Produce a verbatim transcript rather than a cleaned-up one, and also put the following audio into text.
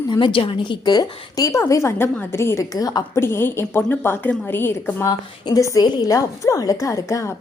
நம்ம ஜானகிக்கு தீபாவே வந்த மாதிரி இருக்கு. அப்படியே என் பொண்ணை பார்க்குற மாதிரியே இருக்குமா, இந்த சேலையில் அவ்வளோ அழகா இருக்கா.